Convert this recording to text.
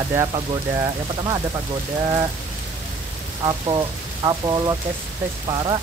Ada pagoda. Yang pertama ada pagoda Avalokitesvara.